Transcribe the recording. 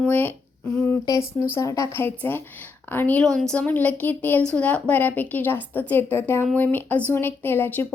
त्यामुळे टेस्टनुसार टाकायचं आहे. आणि लोणचं म्हटलं की तेलसुद्धा बऱ्यापैकी जास्तच येतं, त्यामुळे मी अजून एक तेलाची.